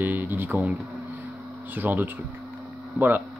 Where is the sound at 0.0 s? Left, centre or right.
Right.